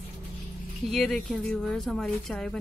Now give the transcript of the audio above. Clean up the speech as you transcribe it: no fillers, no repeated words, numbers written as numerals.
ये देखें व्यूअर्स, हमारी चाय बन।